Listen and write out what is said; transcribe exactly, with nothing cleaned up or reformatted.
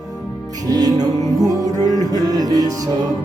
피눈물을 흘리셔.